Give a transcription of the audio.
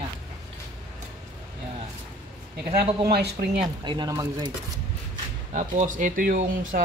Yan. May kasama po mga spring yan. Ayun na naman guys. Tapos ito yung sa